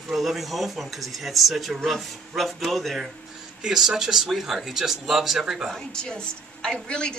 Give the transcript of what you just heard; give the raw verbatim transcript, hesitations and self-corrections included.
For a loving home for him because he's had such a rough, rough go there. He is such a sweetheart. He just loves everybody. I just, I really